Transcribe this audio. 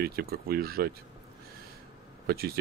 Перед тем, как выезжать, почистить.